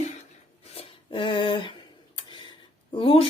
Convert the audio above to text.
Ложку.